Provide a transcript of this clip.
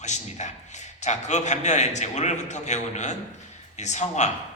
것입니다. 자, 그 반면에 이제 오늘부터 배우는 성화.